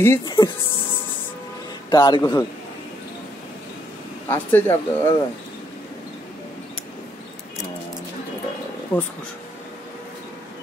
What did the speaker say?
টার্গো। আসতে চাপ দাদা। পোস্ট কর।